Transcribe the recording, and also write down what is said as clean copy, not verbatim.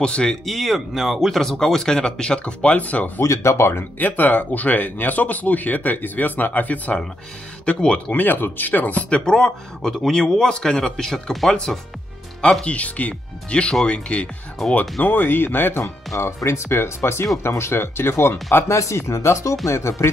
И ультразвуковой сканер отпечатков пальцев будет добавлен. Это уже не особо слухи, это известно официально. Так вот, у меня тут 14 Pro, вот у него сканер отпечатка пальцев оптический, дешевенький. Вот, ну и на этом, в принципе, спасибо, потому что телефон относительно доступный, это при